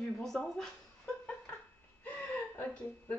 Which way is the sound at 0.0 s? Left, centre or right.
Centre.